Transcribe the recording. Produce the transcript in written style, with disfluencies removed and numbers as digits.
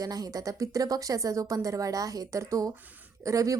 नाहीत. आता पितृपक्षाचा जो पंधरवाडा आहे तर तो रवि.